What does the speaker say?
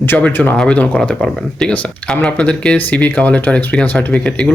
জবের জন্য আবেদন করাতে পারবেন, ঠিক আছে? আমরা আপনাদেরকে CV, cover letter, experience certificate এগুলো।